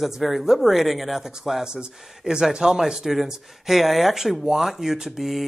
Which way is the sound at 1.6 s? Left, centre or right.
Centre.